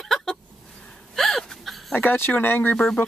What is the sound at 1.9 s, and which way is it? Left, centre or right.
Speech, left.